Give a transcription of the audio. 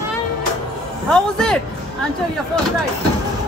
How was it? Anchal, your first ride?